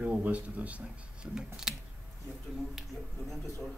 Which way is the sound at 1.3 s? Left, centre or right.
Centre.